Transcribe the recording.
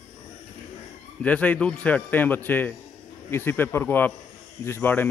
जैसे ही दूध से हटते हैं बच्चे, इसी पेपर को आप जिस बाड़े में।